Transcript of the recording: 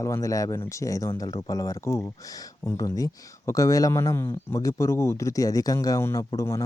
450 నుంచి 500 రూపాయల వరకు ఉంటుంది. ఒకవేళ మనం మొగి పురుగు ఉధృతి అధికంగా ఉన్నప్పుడు మనం.